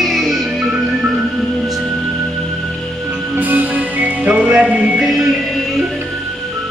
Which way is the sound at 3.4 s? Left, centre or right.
Right.